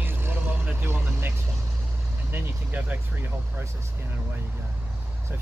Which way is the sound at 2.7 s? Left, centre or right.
Centre.